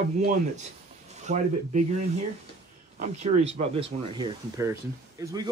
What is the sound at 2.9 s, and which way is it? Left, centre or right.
Speech, right.